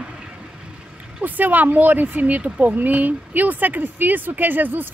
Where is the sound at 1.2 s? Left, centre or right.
Right.